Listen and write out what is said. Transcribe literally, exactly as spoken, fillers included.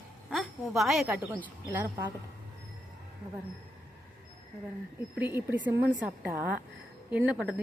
ஆ, உன் வாயை காட்டு கொஞ்சம், எல்லாரும் பார்க்கட்டும். இங்க பாருங்க, இங்க பாருங்க. இப்படி இப்படி செம்மண் சாப்பிட்டா என்ன பண்ணுறது?